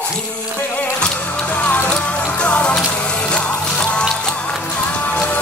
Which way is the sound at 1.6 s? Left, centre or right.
Left.